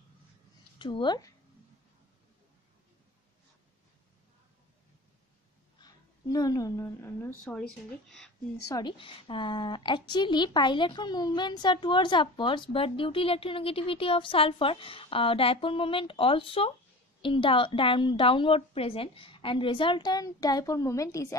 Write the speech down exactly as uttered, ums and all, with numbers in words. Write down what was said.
Toward no no no no no sorry sorry mm, sorry uh, actually pi electron movements are towards upwards, but due to electronegativity of sulfur, uh, dipole moment also in down, down downward present, and resultant dipole moment is.